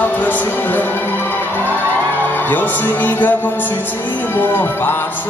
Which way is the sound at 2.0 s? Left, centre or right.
Left.